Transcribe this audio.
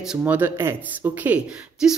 To Mother Earth. Okay, this.